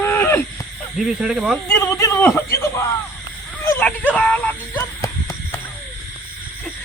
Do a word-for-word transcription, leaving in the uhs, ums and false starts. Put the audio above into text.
দিবি ছেলেটাকে বল। দিয়ে দেবো, দিয়ে দেবো, দিয়ে দেবো। লাঠি চালা, লাঠি চালা।